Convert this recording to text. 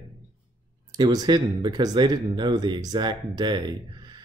It was hidden because they didn't know the exact day.